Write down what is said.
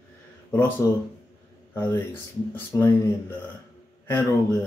But also how they explain and handle the